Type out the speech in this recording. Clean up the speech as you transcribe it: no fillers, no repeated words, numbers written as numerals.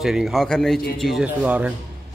हाँ, खैर नई चीजें सुधार है।